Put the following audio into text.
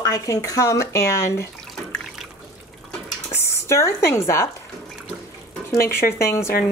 I can come and stir things up to make sure things are